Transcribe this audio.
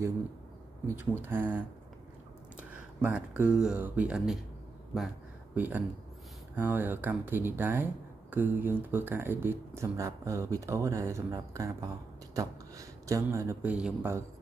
យើងមានឈ្មោះថាបាទគឺ VN នេះបាទ VN ហើយកម្មវិធីនេះដែរគឺយើងធ្វើការ edit សម្រាប់វីដេអូដែលសម្រាប់ការបង្ហោះ TikTok។ អញ្ចឹងនៅពេលយើងបើក